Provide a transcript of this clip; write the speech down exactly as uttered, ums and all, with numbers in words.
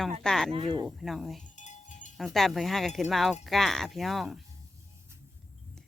น้องตาลอยู่พี่น้องเอ้ย น้องตาลเพิ่งหากันขึ้นมาเอากะพี่น้อง